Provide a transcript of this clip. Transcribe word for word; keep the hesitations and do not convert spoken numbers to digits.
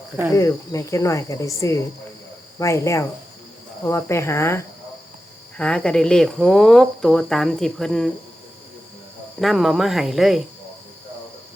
ก็คือแม่เขียนน้อยก็ได้ซื้อ ไว้แล้ว เพราะว่าไปหา หาก็ได้เลขหกตัวตามที่เพิ่น นำมามาให้เลย